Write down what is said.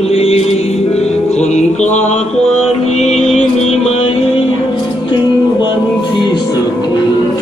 ลี คนกล้ากว่านี้มีไหม ถึงวันที่สุด